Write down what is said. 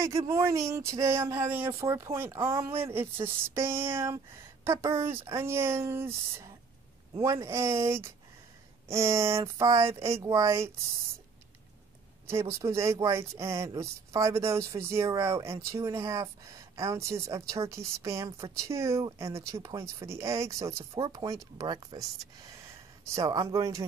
Hey, good morning. Today I'm having a 4-point omelet. It's a Spam, peppers, onions, 1 egg, and 5 egg whites, tablespoons of egg whites, and it was 5 of those for 0, and 2.5 ounces of turkey Spam for 2, and the 2 points for the egg. So it's a 4-point breakfast. So I'm going to